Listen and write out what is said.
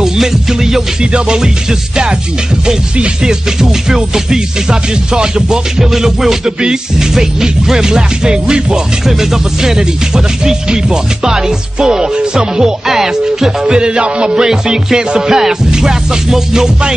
Mentally OTEE just stab you. Won't cease, here's the tool, fill the pieces. I just charge a buck, killing a wildebeest. Fake meat, grim, last name Reaper. Claiming the vicinity with a street sweeper. Bodies fall, some whore ass. Clip spit it out my brain so you can't surpass. Grass I smoke, no fame.